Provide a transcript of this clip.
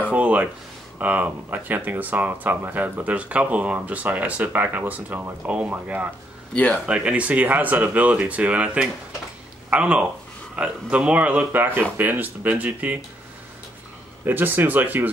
Like, I can't think of the song off the top of my head, but there's a couple of them I'm just like, I sit back and I listen to them, I'm like, oh my god. Yeah. Like, and he has that ability to, and I think, I don't know, the more I look back at Binge, the Binge EP, it just seems like he was